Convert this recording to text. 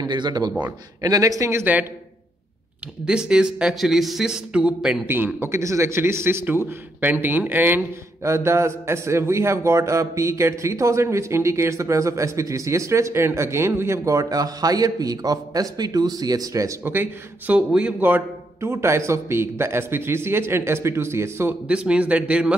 And there is a double bond. And the next thing is that this is actually cis-2 pentene. Okay, this is actually cis-2 pentene, and we have got a peak at 3000, which indicates the presence of sp3CH stretch, and again we have got a higher peak of sp2CH stretch. Okay, so we've got two types of peak, the sp3CH and sp2CH. So this means that there